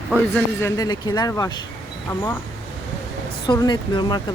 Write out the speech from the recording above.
O yüzden üzerinde lekeler var. Ama sorun etmiyorum arkadaşlar.